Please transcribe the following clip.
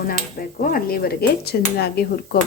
ಆಗಬೇಕು, ಅಲ್ಲಿವರೆಗೆ ಚೆನ್ನಾಗಿ ಹುರ್ಕೋ.